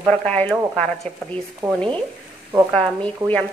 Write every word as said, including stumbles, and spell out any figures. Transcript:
కొబ్బరికాయలో ఒక అరచిప్ప తీసుకొని ఒక మీకు ఎంత.